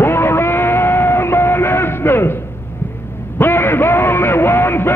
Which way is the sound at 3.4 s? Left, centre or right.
Left.